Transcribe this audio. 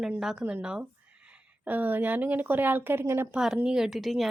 ഉണ്ടാക്കുന്നുണ്ടാവും. ഞാനിങ്ങനെ കുറേ ആൾക്കാരിങ്ങനെ പറഞ്ഞ് കേട്ടിട്ട്.